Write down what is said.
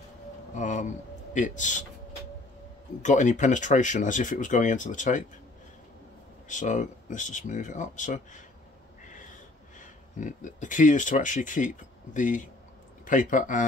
it's got any penetration, as if it was going into the tape. So let's just move it up. So the key is to actually keep the paper.